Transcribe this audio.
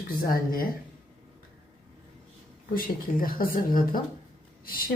Güzelliği. Bu şekilde hazırladım. Şimdi